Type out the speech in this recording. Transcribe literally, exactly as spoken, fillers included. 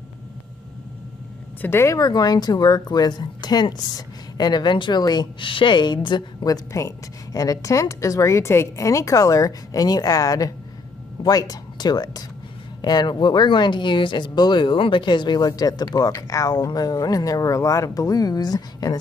Today we're going to work with tints and eventually shades with paint. And a tint is where you take any color and you add white to it. And what we're going to use is blue because we looked at the book Owl Moon and there were a lot of blues in the